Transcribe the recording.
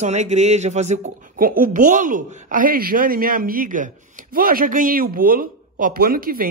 Na igreja, fazer com o bolo. A Rejane, minha amiga. Vó, já ganhei o bolo. Ó, pro ano que vem.